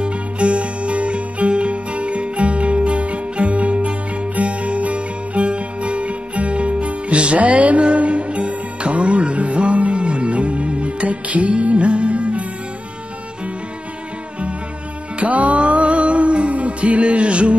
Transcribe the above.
J'aime quand le vent nous taquine, quand il joue.